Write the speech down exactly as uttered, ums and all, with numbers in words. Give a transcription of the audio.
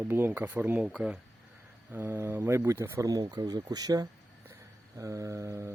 Обломка, формовка, е, майбутня формовка вже куща. Е,